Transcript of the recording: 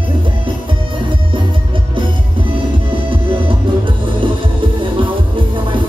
เมื่อก่อนเธอนั้นก็เป็นคนใจดีแต่มาวันนี้ทำไม